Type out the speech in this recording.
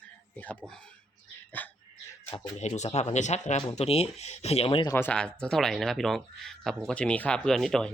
นี่ครับผม ครับผมให้ดูสภาพกันชัดๆนะครับผมตัวนี้ยังไม่ได้ทำความสะอาดสักเท่าไหร่นะครับพี่น้องครับผมก็จะมีคราบเปื้อนนิดหน่อย